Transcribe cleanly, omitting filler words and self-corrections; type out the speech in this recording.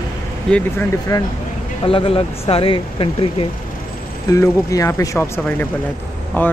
ये different different अलग अलग सारे कंट्री के लोगों की यहाँ पे शॉप्स अवेलेबल है। और।